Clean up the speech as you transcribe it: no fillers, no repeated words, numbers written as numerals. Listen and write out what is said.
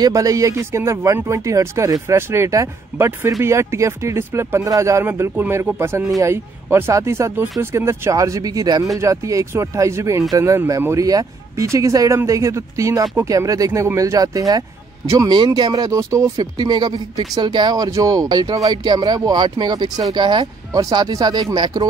ये भले ही है कि इसके अंदर 120 हर्ट्ज का रिफ्रेश रेट है, बट फिर भी यार TFT display 15,000 में बिल्कुल मेरे को पसंद नहीं आई। और साथ ही साथ दोस्तों इसके अंदर 4 GB की रैम मिल जाती है, 128 GB internal memory है। पीछे की साइड हम देखें तो 3 आपको कैमरे देखने को मिल जाते हैं। जो मेन कैमरा है दोस्तों वो 50 मेगापिक्सल का है और जो ultra wide camera है वो 8 मेगापिक्सल का है और साथ ही साथ एक मैक्रो।